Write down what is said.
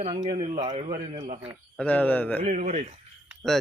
ಹಂಗೇನಿಲ್ಲ, ಇಳುವರಿ ಏನಿಲ್ಲ. ಅದೇ ಅದೇ ಅದೇ. ಒಳ್ಳೆ ಇಳುವರಿ ಐತಿ. ಅದೇ.